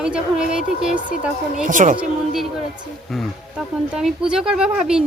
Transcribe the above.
আমি যখন ওই বাড়ি থেকে এসেছি তখন এইখানে এসে মন্দির করেছি, তখন তো আমি পুজো করবো ভাবিনি।